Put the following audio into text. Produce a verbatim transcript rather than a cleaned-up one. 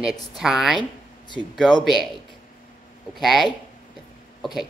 It's time to go big. Okay? Okay.